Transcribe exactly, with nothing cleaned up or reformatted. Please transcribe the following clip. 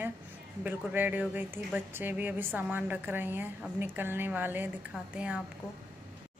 बिल्कुल रेडी हो गई थी। बच्चे भी अभी सामान रख रही हैं, अब निकलने वाले हैं, दिखाते हैं आपको।